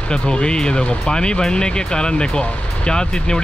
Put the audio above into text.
दिक्कत हो गई। ये देखो पानी भरने के कारण देखो क्या इतनी बड़ी।